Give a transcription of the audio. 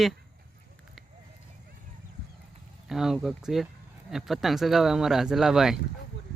આવું કંઈક છે. એ પતંગ સગાવે અમારા જલાભાઈ.